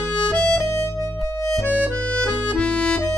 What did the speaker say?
(no speech)